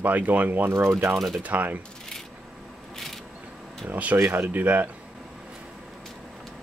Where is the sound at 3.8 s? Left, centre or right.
Right.